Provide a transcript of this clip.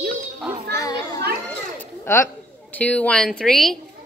Up, 2, 1, 3.